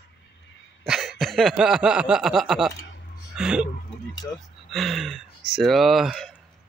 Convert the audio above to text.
Всё.